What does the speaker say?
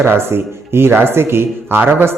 రాశి. ఈ రాశికి 6వ